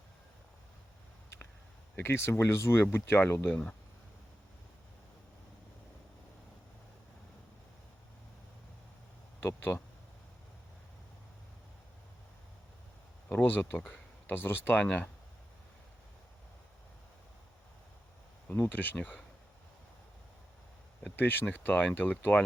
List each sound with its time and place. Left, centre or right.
2.0 s speech: left
3.5 s speech: centre
9.4 s speech: left
13.2 s speech: left
18.7 s speech: left
21.2 s speech: left